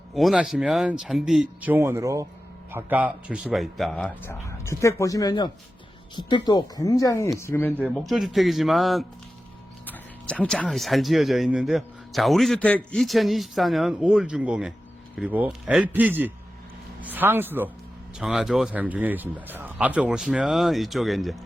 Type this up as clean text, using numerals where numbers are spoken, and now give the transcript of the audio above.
원하시면 잔디 정원으로 바꿔줄 수가 있다. 자, 주택 보시면요. 주택도 굉장히 지금 현재 목조주택이지만 짱짱하게 잘 지어져 있는데요. 자, 우리 주택 2024년 5월 준공에 그리고 LPG 상수도 정화조 사용 중에 계십니다. 자, 앞쪽 보시면 이쪽에 이제